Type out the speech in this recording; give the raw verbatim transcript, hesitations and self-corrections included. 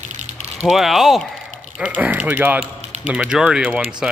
Well, we got the majority of one side.